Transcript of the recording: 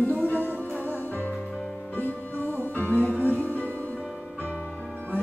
の中糸めぐり。